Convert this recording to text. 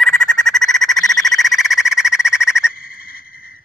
(no speech)